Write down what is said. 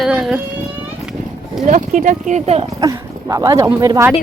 লক্ষ্মী টক্ষ্মী তো বাবা জম্মের ভারী।